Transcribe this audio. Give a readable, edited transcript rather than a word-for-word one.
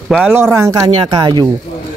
Walau rangkanya kayu.